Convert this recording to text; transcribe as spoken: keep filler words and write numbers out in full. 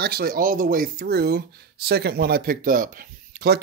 Actually, all the way through. Second one I picked up. Collector.